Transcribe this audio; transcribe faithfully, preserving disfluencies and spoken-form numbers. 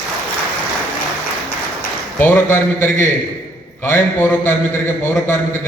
ಪೌರ ಕಾರ್ಮಿಕರಿಗೆ, ಕಾಯಂ ಪೌರ ಕಾರ್ಮಿಕರಿಗೆ ಪೌರ ಕಾರ್ಮಿಕ.